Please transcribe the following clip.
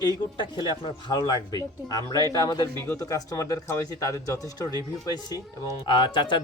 এই গুড়টা খেলে আপনার ভালো লাগবেই। আমরা এটা আমাদের বিগত কাস্টমারদের খাওয়াইছি, তাদের যথেষ্ট রিভিউ পাইছি এবং চাচা।